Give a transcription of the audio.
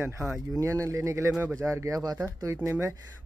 हाँ, यूनियन लेने के लिए मैं बाज़ार गया हुआ था, तो इतने में।